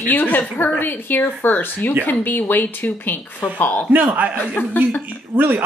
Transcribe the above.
You have heard it here first. You can be way too pink for Paul. No, you really,